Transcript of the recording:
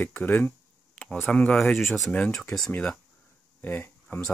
댓글은 삼가해 주셨으면 좋겠습니다. 네, 감사합니다.